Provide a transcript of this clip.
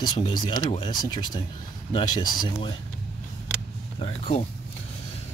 This one goes the other way. That's interesting. No, actually, that's the same way. All right, cool.